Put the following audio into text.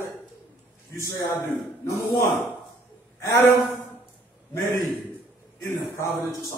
You say I do. Number one, Adam met Eve in the providential.